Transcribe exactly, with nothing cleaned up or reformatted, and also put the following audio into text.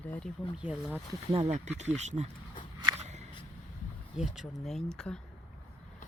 Деревом є лапік, на лапік їж, на. Є чорненька.